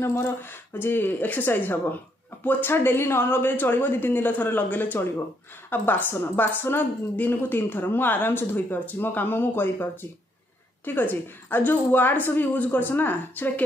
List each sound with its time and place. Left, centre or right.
0.0 s a woman's voice: left
10.9 s a woman's voice: left